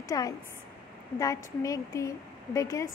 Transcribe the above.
Details that make the biggest.